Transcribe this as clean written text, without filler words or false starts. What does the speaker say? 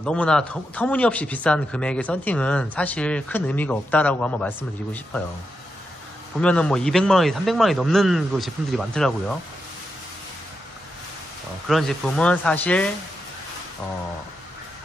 너무나 터무니없이 비싼 금액의 썬팅은 사실 큰 의미가 없다라고 한번 말씀을 드리고 싶어요. 보면은 뭐 200만원이 300만원이 넘는 그 제품들이 많더라고요. 그런 제품은 사실